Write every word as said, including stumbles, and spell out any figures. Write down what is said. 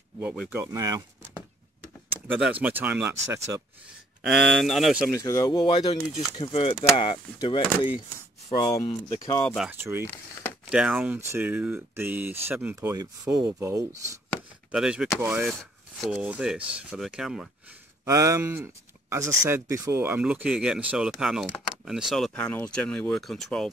what we've got now. But that's my time-lapse setup. And I know somebody's gonna go, well, why don't you just convert that directly from the car battery down to the seven point four volts that is required for this, for the camera. Um, as I said before, I'm looking at getting a solar panel, and the solar panels generally work on twelve